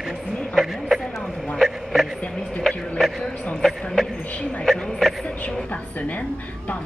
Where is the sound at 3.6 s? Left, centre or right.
Centre.